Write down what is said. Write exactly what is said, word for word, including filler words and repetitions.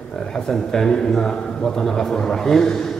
الحسن الثاني إن وطن غفور رحيم.